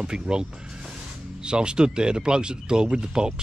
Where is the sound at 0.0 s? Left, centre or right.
Right.